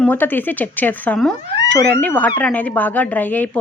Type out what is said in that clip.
మూత తీసి చెక్ చేస్తాము. చూడండి, వాటర్ అనేది బాగా డ్రై అయిపోయి.